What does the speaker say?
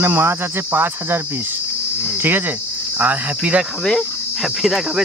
মাছ আছে 5000 পিস, ঠিক আছে? আর হ্যাপিদা খাবে।